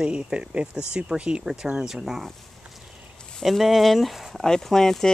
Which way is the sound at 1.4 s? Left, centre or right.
Centre.